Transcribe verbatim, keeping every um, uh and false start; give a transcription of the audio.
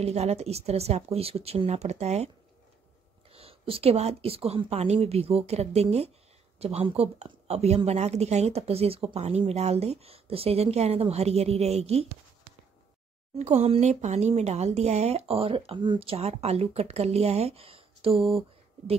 निकाला तो इस तरह से आपको इसको छीलना पड़ता है। उसके बाद इसको हम पानी में भिगो के रख देंगे। जब हमको अभी हम बना के दिखाएंगे तब तक से इसको पानी में डाल दें तो सहजन क्या है ना, तो हरी हरी रहेगी। इनको हमने पानी में डाल दिया है और हम चार आलू कट कर लिया है। तो।